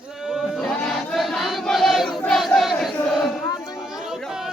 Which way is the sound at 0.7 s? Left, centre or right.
Centre.